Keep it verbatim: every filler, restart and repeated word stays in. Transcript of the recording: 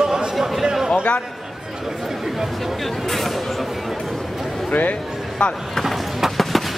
En garde. Prêt. Allez.